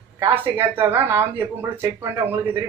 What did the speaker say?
காஸ்ட்டுக்கு ஏற்றது தான். நான் வந்து எப்பவும் போல செக் பண்ணிட்டேன், உங்களுக்கு தெரியும்.